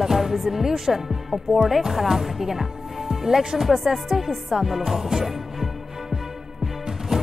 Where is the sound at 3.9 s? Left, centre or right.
Centre.